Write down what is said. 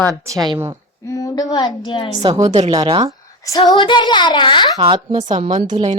అధ్యాయము. మూడవ అధ్యాయం. సహోదరులారా, సహోదరులారా, ఆత్మ సంబంధులైన.